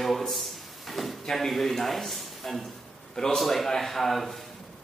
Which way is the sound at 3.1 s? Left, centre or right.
Centre.